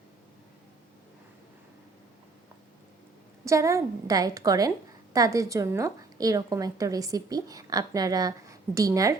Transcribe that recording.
যারা ডায়েট করেন তাদের জন্য এরকম একটা রেসিপি আপনারা ডিনার।